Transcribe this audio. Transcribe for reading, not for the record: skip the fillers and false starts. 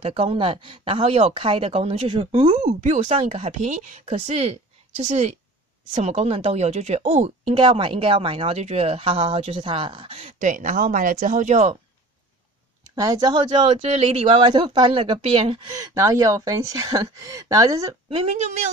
的功能，然后又有开的功能，就说哦，比我上一个还便宜。可是就是什么功能都有，就觉得哦，应该要买，应该要买，然后就觉得好好好，就是它啦。对，然后买了之后就是里里外外都翻了个遍，然后也有分享，然后就是明明就没有。